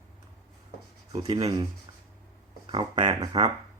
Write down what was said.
สูตรที่ 1 เข้า 8 นะครับ